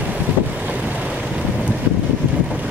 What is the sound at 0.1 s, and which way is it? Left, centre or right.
Boat, right.